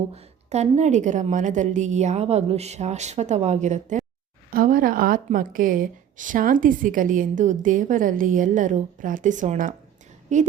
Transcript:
ಕನ್ನಡಿಗರ ಮನದಲ್ಲಿ ಯಾವಾಗಲೂ ಶಾಶ್ವತವಾಗಿರುತ್ತೆ. ಅವರ ಆತ್ಮಕ್ಕೆ ಶಾಂತಿ ಸಿಗಲಿ ಎಂದು ದೇವರಲ್ಲಿ ಎಲ್ಲರೂ ಪ್ರಾರ್ಥಿಸೋಣ.